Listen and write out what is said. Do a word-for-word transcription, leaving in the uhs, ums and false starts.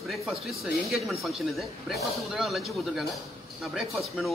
Breakfast is engagement function. இது breakfast கொடுத்துருக்காங்க, lunch கொடுத்துருக்காங்க. நான் பிரேக்ஃபாஸ்ட் மெனு.